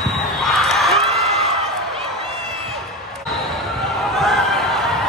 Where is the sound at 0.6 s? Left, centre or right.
Centre.